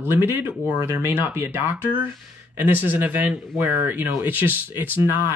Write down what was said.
limited, or there may not be a doctor. And this is an event where, you know, it's not.